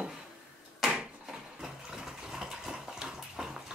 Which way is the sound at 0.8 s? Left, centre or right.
Centre.